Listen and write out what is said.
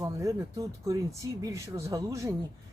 Вам не видно, тут корінці більш розгалужені.